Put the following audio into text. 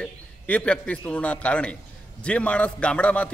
એ પ્રેક્ટિસના કારણે જે માણસ ગામડામાંથી